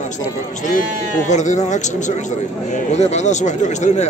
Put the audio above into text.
24 وفردينا عكس 25 وذي بعضاس 21.